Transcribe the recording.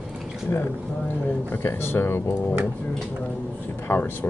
Do that. Okay, so we'll do power source.